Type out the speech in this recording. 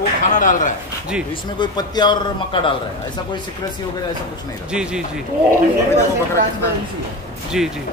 वो खाना डाल रहा है जी, तो इसमें कोई पत्ती और मक्का डाल रहा है, ऐसा कोई सिक्रेसी वगैरह ऐसा कुछ नहीं। जी जी जी। देखो बकरा कितना जी जी।